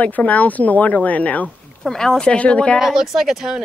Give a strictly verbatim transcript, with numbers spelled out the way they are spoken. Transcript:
Like from Alice in the Wonderland now. From Alice in the Cheshire the Cat. It looks like a tone.